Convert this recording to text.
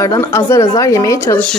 Azar azar yemeye çalışacağım.